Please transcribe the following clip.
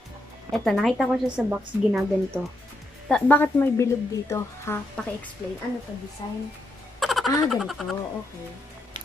Eto, nakita ko siya sa box, ginaganto. Bakit may bilog dito? Ha? Paki-explain. Ano to, design? Ah, ganito. Okay.